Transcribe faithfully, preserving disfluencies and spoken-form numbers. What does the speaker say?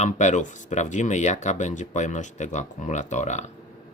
Amperów. Sprawdzimy, jaka będzie pojemność tego akumulatora.